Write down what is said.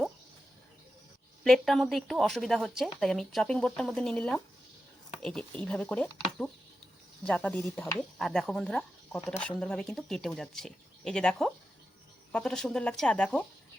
প্লেটটার মধ্যে একটু অসুবিধা হচ্ছে, তাই আমি চপিং বোর্ডটার মধ্যে নিয়ে নিলাম। এই যে এইভাবে করে একটু জাতা দিয়ে দিতে হবে। আর দেখো বন্ধুরা, কতটা সুন্দরভাবে কিন্তু কেটেও যাচ্ছে। এই যে দেখো কতটা সুন্দর লাগছে। আর দেখো।